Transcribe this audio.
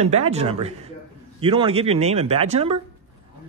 And badge number. You don't want to give your name and badge number?